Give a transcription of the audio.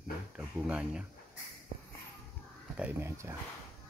Ini ada bunganya. Pakai ini aja.